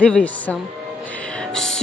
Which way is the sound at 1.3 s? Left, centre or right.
Centre.